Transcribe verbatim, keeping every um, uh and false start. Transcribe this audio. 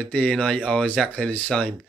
D N A are exactly the same.